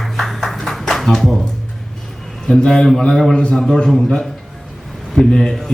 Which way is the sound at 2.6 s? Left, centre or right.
Centre.